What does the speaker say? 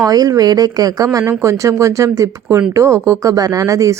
Oil వేడెక్కాక మనం కొంచెం కొంచెం తిప్పుకుంటూ ఒక్కొక్క బనానా.